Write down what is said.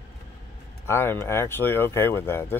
I'm actually okay with that.